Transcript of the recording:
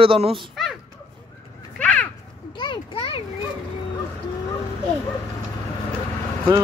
Dhanush.